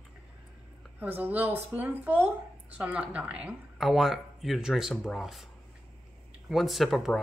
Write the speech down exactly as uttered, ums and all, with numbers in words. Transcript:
It was a little spoonful, so I'm not dying. I want you to drink some broth. One sip of broth.